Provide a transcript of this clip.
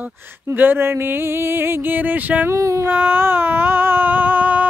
Garani ಗಿರಿಶಣ್ಣ.